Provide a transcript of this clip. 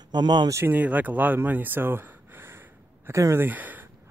My mom, she needed like a lot of money, so I couldn't really.